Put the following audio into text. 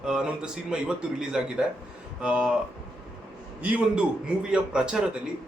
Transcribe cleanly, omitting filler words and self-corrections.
ಅನ್ನುವಂಥ ಸಿನಿಮಾ ಇವತ್ತು ರಿಲೀಸ್ ಆಗಿದೆ. ಈ ಒಂದು ಮೂವಿಯ ಪ್ರಚಾರದಲ್ಲಿ.